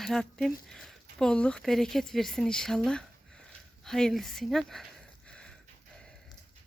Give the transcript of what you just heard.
Rabbim bolluk bereket versin inşallah. Hayırlısıyla.